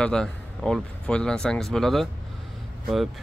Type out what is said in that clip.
Olib foydalansangiz bo'ladi. Xo'p.